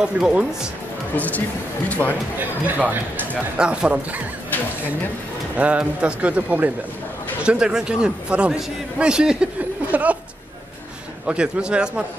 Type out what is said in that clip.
Laufen über uns. Positiv. Mietwagen. Mietwagen, ja. Ah, verdammt. Grand Canyon. Das könnte ein Problem werden. Stimmt, der Grand Canyon. Verdammt. Michi, verdammt. Okay, jetzt müssen wir erstmal.